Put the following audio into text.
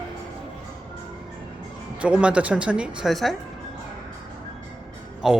조금만 더 천천히, 살살.